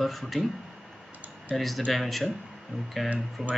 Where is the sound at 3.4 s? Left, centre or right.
Centre.